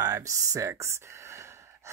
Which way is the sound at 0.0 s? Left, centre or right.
Right.